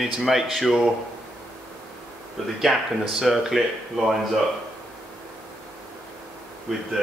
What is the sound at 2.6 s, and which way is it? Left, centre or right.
Speech, centre.